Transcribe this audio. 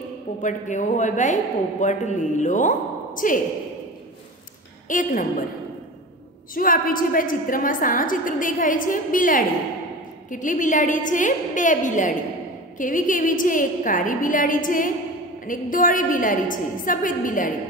પોપટ કેવો હોય ભાઈ? પોપટ લીલો છે. 1 નંબર શું આપ્યું છે ભાઈ ચિત્રમાં? શાનું ચિત્ર દેખાય છે? બિલાડી. કેટલી બિલાડી છે? બે બિલાડી. કેવી કેવી છે? એક કાળી બિલાડી છે અને એક ધોળી બિલાડી છે, સફેદ બિલાડી.